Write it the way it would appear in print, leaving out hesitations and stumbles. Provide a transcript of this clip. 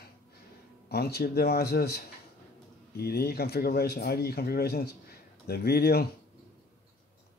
On-chip devices, ED configuration, ID configurations, the video.